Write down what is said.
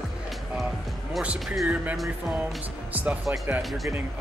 More superior memory foams, stuff like that. You're getting